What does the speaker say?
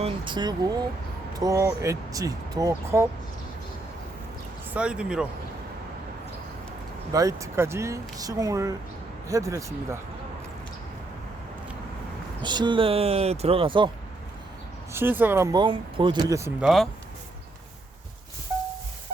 주유구, 도어 엣지, 도어 컵, 사이드 미러, 라이트까지 시공을 해드렸습니다. 실내에 들어가서 시인성을 한번 보여드리겠습니다.